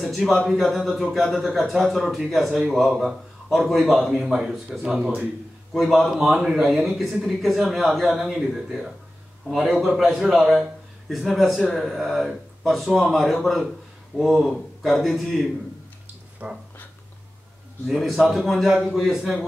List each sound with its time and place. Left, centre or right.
0.0 s a man's voice: centre
5.7 s a man's voice: centre
16.4 s a sound: right
17.8 s a man's voice: centre